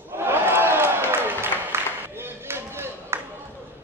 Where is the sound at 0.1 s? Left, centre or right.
Right.